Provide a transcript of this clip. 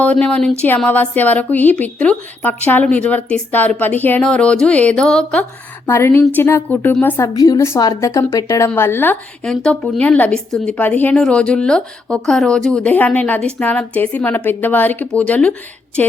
పౌర్ణిమ నుంచి అమావాస్య వరకు ఈ పితృ పక్షాలు నిర్వర్తిస్తారు. 15వ రోజు ఏదో ఒక మరణించిన కుటుంబ సభ్యులు స్వార్థకం పెట్టడం వల్ల ఎంతో పుణ్యం లభిస్తుంది. 15 రోజుల్లో ఒక రోజు ఉదయాన్నే నది స్నానం చేసి మన పెద్దవారికి పూజలు.